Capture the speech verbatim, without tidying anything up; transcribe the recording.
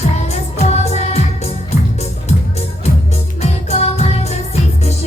Через поле Миколай до всіх спішить.